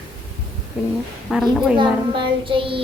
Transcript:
പിന്നെ മറന്നുപോയി, മറന്നു. നമ്മൾ.